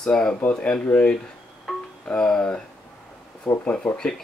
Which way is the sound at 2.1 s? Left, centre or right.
Centre.